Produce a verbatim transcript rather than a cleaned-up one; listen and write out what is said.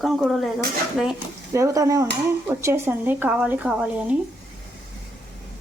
కూడా లేదు, వే వేగుతూనే ఉన్నాయి. వచ్చేసింది కావాలి కావాలి అని.